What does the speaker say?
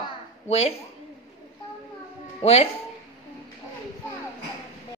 With.